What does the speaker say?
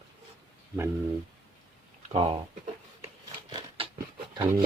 มันก็ ทั้ง